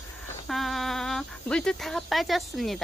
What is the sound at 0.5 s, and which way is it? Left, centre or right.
Speech, centre.